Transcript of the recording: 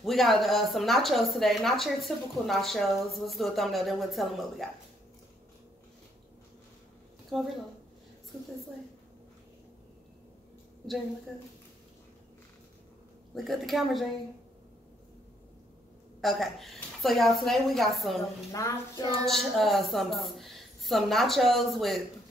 We got some nachos today. Not your typical nachos. Let's do a thumbnail, then we'll tell them what we got. Come over here, Lola. Scoot this way. Jane, look up. Look at the camera, Jane. Okay. So, y'all, today we got some nachos. Some nachos with